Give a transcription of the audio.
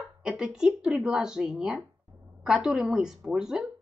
Это тип предложения, который мы используем.